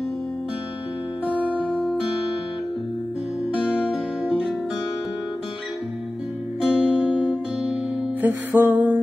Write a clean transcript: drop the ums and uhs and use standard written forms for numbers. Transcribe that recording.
The phone.